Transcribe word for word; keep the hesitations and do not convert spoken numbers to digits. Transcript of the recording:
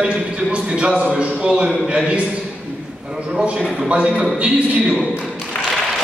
Петербургской джазовой школы, пианист, аранжировщик, композитор Денис Кириллов.